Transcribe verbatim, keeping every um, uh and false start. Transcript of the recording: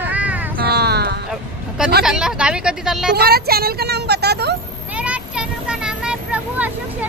हाँ. कधी चालला गावी, कधी चालला? तुम्हारा चैनल का नाम बता दो. मेरा चैनल का नाम है प्रभु अशोक.